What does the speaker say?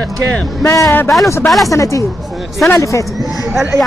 كام؟ ما بقالها سنتين، السنة اللي فاتت.